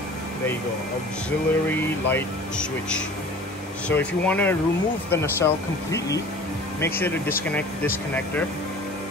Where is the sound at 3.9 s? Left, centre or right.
Centre.